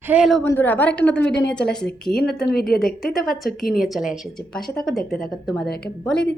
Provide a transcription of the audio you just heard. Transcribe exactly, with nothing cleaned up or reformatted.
Hello বন্ধুরা, আবার একটা নতুন ভিডিও নিয়ে চলে এসেছি। কি নতুন ভিডিও দেখতেই তো পাচ্ছ কি নিয়ে চলে এসেছি। পাশে থাকো, দেখতে থাকো, তোমাদেরকে বলে দিচ্ছি।